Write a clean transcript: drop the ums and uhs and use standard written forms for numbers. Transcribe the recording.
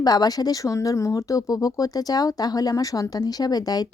বাবার সাথে সুন্দর মুহূর্ত উপভোগ করতে চাও, তাহলে আমার সন্তান হিসাবে দায়িত্ব।